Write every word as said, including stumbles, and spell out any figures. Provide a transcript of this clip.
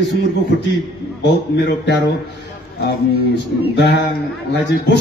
सुँगुरको खुट्टी बहुत मेरो प्यारो दाहालाई चाहिँ।